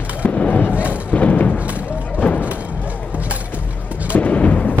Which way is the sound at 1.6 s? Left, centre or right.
Right.